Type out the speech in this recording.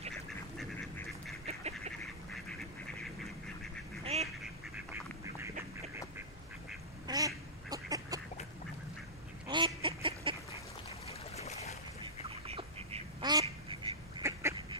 (no speech)